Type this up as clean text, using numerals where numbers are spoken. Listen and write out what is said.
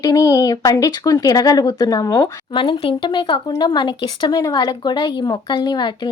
వీటిని పండించుకుని తినగలుగుతున్నాము. మనం తినటమే కాకుండా మనకి ఇష్టమైన వాళ్ళకి కూడా ఈ మొక్కల్ని వాటిని.